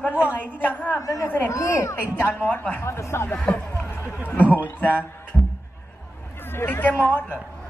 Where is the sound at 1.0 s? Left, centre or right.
Left.